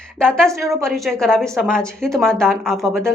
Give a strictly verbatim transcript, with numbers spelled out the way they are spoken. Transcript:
દાતાશ્રીઓનો પરિચય કરાવી સમાજ હિતમાં દાન આપવા બદલ.